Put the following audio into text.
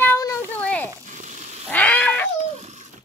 Nang tong e.